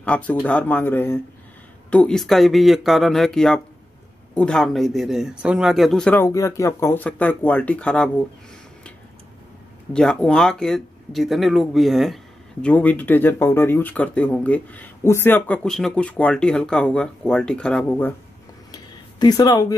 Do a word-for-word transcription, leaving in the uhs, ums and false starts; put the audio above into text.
आपसे उधार मांग रहे हैं, तो इसका ये भी एक कारण है कि आप उधार नहीं दे रहे हैं। समझ में आ गया। दूसरा हो गया कि आपका हो सकता है क्वालिटी खराब हो, जहाँ वहाँ के जितने लोग भी हैं जो भी detergent powder use करते होंगे उससे आपका कुछ ना कुछ क्वालिटी हल्का होगा, क्वालिटी खराब होगा। तीसरा हो गया।